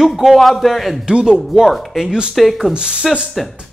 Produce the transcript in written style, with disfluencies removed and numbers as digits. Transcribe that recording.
You go out there and do the work and you stay consistent.